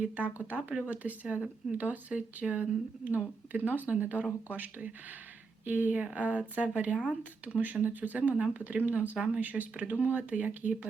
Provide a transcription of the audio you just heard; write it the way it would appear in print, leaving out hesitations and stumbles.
Так отаплюватися досить, ну, відносно недорого коштує. І це варіант, тому що на цю зиму нам потрібно з вами щось придумувати, як її.